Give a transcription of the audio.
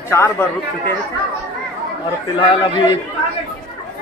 4 बार रुक चुके हैं और फिलहाल अभी।